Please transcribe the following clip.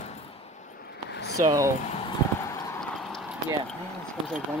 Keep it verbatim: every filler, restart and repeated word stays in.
So, yeah, man, this comes like running.